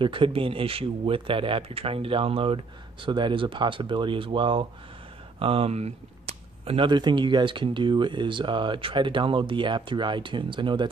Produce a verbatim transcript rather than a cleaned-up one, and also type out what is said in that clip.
There could be an issue with that app you're trying to download, so that is a possibility as well. Um, another thing you guys can do is uh, try to download the app through iTunes. I know that's